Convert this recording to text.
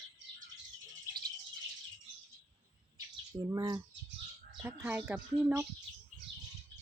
ตื่นมา ทักทายกับพี่นก